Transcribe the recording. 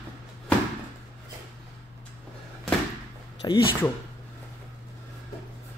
자, 20초.